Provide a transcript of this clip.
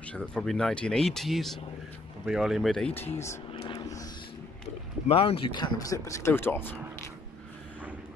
So that's probably 1980s, probably early mid 80s. Mound you can visit, but it's closed off.